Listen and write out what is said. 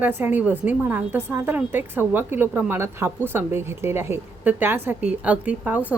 आणि वजनी म्हणाल तर साधारणतः एक 1.25 किलो प्रमाणात हापूस आंबे घेतलेले आहे. तर त्यासाठी अगदी पाव